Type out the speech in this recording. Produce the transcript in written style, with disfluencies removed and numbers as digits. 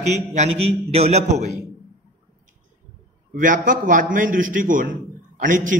की यानी कि डेवलप हो गई. व्यापक वाङ्मयीन दृष्टिकोन आणि.